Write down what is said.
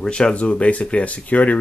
Richard Zhu, basically a security